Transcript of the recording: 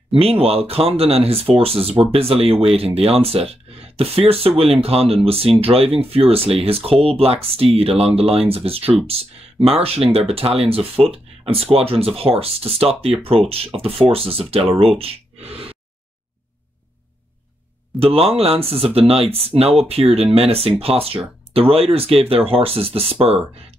Meanwhile, Condon and his forces were busily awaiting the onset. The fierce Sir William Condon was seen driving furiously his coal-black steed along the lines of his troops, marshalling their battalions of foot and squadrons of horse to stop the approach of the forces of Delaroche. The long lances of the knights now appeared in menacing posture. The riders gave their horses the spur.